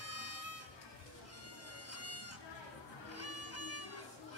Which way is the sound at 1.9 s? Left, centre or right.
Left.